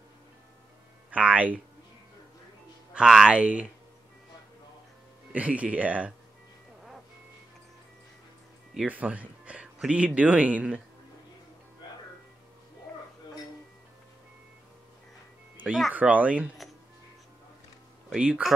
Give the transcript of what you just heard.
Hi. Hi. Yeah. You're funny. What are you doing? Are you crawling? Are you crawling?